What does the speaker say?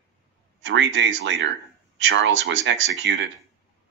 3 days later, Charles was executed.